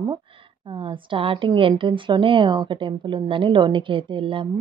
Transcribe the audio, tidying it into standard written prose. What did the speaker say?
Starting ఎంట్రన్స్లోనే ఒక temple ఉందని లోనికి అయితే వెళ్ళాము.